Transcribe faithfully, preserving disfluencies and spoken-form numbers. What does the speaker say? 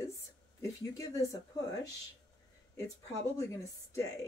If you give this a push, it's probably gonna stay.